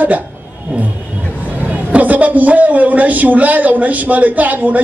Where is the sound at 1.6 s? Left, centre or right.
Right.